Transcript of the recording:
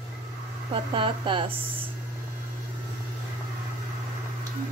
Patatas.